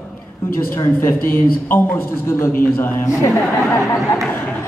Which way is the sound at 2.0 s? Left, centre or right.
Left.